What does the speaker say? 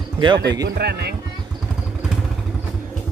Nggak apa iki? Pun reneng.